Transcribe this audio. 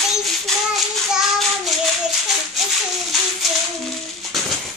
Feliz Navidad, Merry Christmas to be seen.